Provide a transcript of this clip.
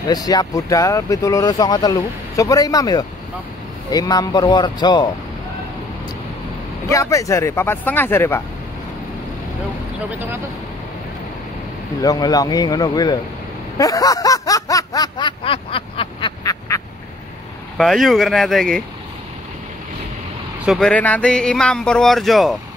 Wis siap budal 7293. Sopire Imam ya? Imam Purworejo. Iki apik jare, 4,5 jare, Pak. 700. Bilong-longi ngono kuwi lho. Bayu kernete iki. Supire nanti Imam Purworejo.